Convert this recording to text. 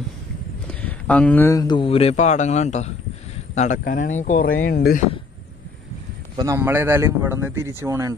അങ്ങ് ദൂരെ പാടങ്ങളാണ് കേട്ടോ. നടക്കാനാണെങ്കിൽ കുറേ ഉണ്ട്. അപ്പൊ നമ്മളേതായാലും ഇവിടെ നിന്ന് തിരിച്ചു പോണേ.